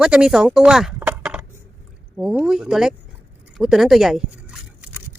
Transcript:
ว่าจะมีสองตัว โอ้ยตัวเล็ก อุ้ยตัวนั้นตัวใหญ่